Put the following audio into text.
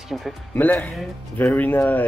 Qu'il me fait. مليح. Very nice.